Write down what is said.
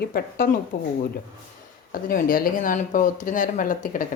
പെട്ടെന്ന് ഉപ്പ് പോകുമല്ലോ, അതിന് വേണ്ടി. അല്ലെങ്കിൽ ഞാനിപ്പോൾ ഒത്തിരി നേരം വെള്ളത്തിൽ കിടക്കണം.